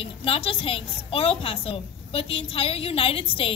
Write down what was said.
Not just Hanks or El Paso, but the entire United States.